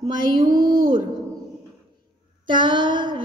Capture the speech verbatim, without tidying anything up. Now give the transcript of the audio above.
मयूर। त।